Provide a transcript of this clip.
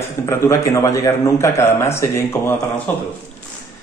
Esa temperatura que no va a llegar nunca, que además sería incómoda para nosotros.